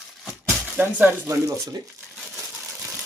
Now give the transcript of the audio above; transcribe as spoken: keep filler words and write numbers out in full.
Ten saris bundle వస్తుంది.